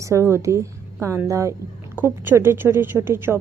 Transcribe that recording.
मिसळ होती. कांदा खूप छोटे छोटे छोटे चॉप.